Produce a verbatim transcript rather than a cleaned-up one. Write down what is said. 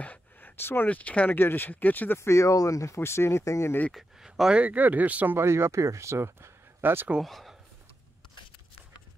Just wanted to kind of get you, get you the feel, and if we see anything unique. Oh, hey, good. Here's somebody up here, so that's cool.